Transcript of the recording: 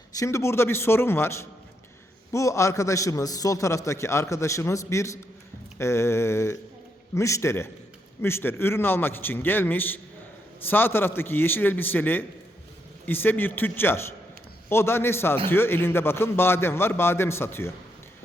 Şimdi burada bir sorun var. Bu arkadaşımız, sol taraftaki arkadaşımız bir müşteri. Müşteri ürün almak için gelmiş. Sağ taraftaki yeşil elbiseli ise bir tüccar. O da ne satıyor? Elinde bakın badem var, badem satıyor.